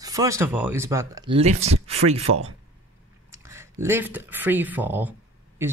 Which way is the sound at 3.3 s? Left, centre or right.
Centre.